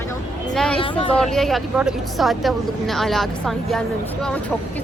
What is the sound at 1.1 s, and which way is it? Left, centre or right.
Speech, centre.